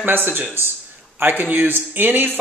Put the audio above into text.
Messages. I can use any